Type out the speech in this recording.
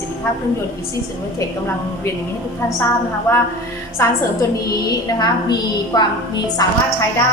สิทธิภาพเครื่องยนต์ Easy Silver Tech กำลังเรียนอย่างนี้ให้ทุกท่านทราบนะคะว่าสารเสริมตัวนี้นะคะมีสามารถใช้ได้